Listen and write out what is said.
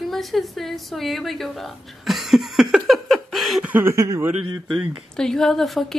¿Qué más es eso? Ya iba a llorar. Baby, what did you think? That you have the fucking